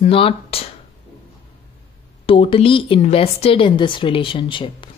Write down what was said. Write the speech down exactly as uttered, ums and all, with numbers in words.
Not totally invested in this relationship.